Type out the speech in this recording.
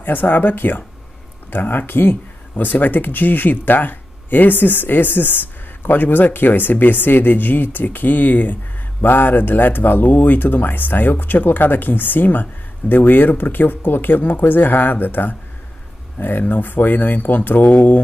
Essa aba aqui, ó. Tá? Aqui você vai ter que digitar esses códigos aqui, ó, esse BC, edit aqui, barra, delete value e tudo mais, tá? Eu tinha colocado aqui em cima, deu erro porque eu coloquei alguma coisa errada, tá? Não encontrou.